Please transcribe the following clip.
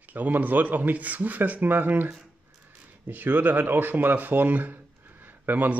Ich glaube, man soll es auch nicht zu fest machen. Ich hörte halt auch schon mal davon, wenn man